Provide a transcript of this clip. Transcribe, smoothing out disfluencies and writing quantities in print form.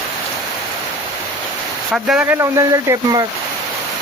सध्याला काही लावून द्या टेप मग.